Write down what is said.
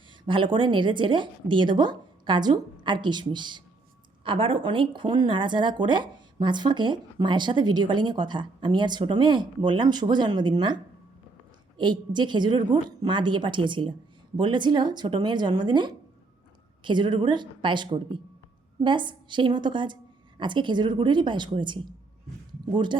ভালো করে নেড়ে চেড়ে দিয়ে দেবো কাজু আর কিশমিশ। আবারও অনেকক্ষণ নাড়াচাড়া করে মাঝ ফাঁকে মায়ের সাথে ভিডিও কলিংয়ে কথা, আমি আর ছোটো মেয়ে বললাম শুভ জন্মদিন মা। এই যে খেজুরের গুড় মা দিয়ে পাঠিয়েছিল, বলেছিল ছোটো মেয়ের জন্মদিনে খেজুরের গুড়ের পায়েস করবি, ব্যাস সেই মতো কাজ। আজকে খেজুরের গুড়েরই পায়েস করেছি। গুড়টা।